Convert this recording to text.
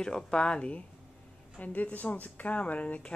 Hier op Bali. En dit is onze kamer en ik